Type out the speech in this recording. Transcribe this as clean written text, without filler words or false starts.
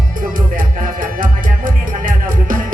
ทุกรูปแบบกันแล้วกันครับอาจารย์เมื่อนี้กันแล้วเราขึ้นมา